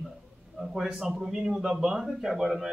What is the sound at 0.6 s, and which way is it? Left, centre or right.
A man's voice, centre.